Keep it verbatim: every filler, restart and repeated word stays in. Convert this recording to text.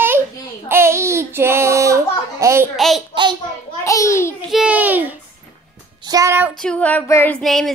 A J A A A A J. Shout out to whoever's name is.